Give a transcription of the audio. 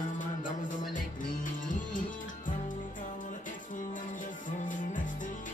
Diamonds on my neck, lean. I want an X-wing, I'm just on the next thing.